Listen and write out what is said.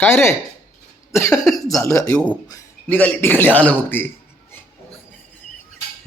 काय रे झालं? अयो, निघाली निघाली, आलं बघ ते.